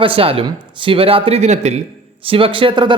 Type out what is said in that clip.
വശാലും ശിവരാത്രി ദിനത്തിൽ ശിവക്ഷേത്ര.